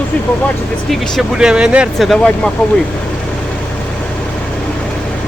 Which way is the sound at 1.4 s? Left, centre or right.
Centre.